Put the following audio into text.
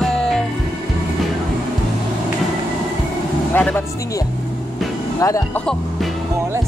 Nggak ada batas tinggi ya? Nggak ada. Oh, boleh.